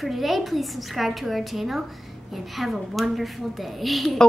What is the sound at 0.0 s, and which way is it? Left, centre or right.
A woman's voice, centre.